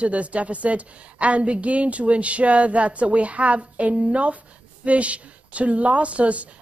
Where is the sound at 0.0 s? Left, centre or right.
Right.